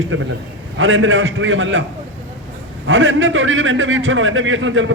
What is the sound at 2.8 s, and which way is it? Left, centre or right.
A man's voice, right.